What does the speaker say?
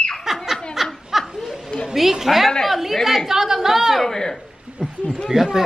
Be careful. Leave that dog alone. Come sit over here. Fíjate.